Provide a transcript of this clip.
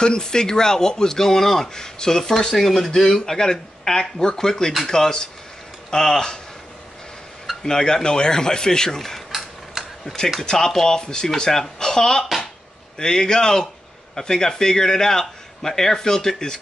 Couldn't figure out what was going on. So the first thing I'm going to do, I got to work quickly because I got no air in my fish room. I'm going to take the top off and see what's happening. Hop! There you go. I think I figured it out. My air filter is